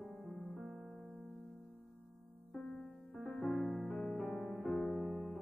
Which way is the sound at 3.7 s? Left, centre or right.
Left.